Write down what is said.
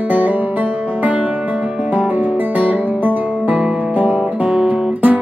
(no speech)